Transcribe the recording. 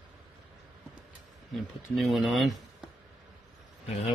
And put the new one on.